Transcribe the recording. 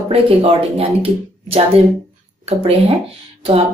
कपड़े के अकॉर्डिंग, यानी कि ज़्यादा कपड़े हैं तो आप।